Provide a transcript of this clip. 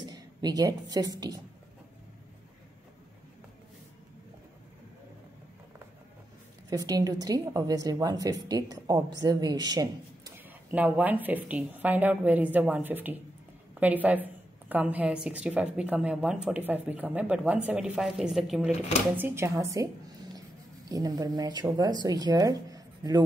We get 50. 50 into 3, obviously 150th observation. Now 150, find out where is the 150. 25 कम है, 65 भी कम है, 145 भी कम है, but 175 is the cumulative frequency जहाँ से ये नंबर मैच होगा. So here low.